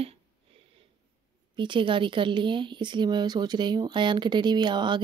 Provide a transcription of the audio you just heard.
पीछे गाड़ी कर लिए, इसलिए मैं सोच रही हूँ। अयान के डैडी भी आ गए।